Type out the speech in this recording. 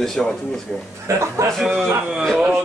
Dessert à tout parce que.